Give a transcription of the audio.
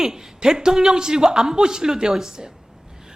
대통령실과 안보실로 되어 있어요.